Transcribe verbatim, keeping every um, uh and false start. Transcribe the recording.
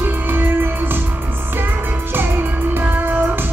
Here is syndicated love.